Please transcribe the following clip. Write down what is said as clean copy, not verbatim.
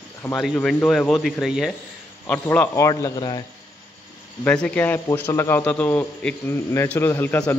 हमारी जो विंडो है वो दिख रही है और थोड़ा ऑड लग रहा है। वैसे क्या है, पोस्टर लगा होता तो एक नेचुरल हल्का सा।